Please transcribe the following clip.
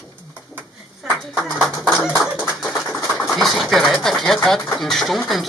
Die sich bereit erklärt hat, in Stunden.